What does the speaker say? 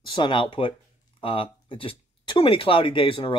sun output. Just too many cloudy days in a row.